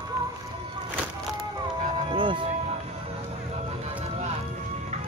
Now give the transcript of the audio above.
Terus.